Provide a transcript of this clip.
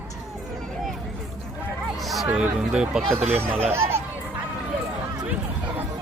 So இது வந்து பக்கத்துலேயே மலை.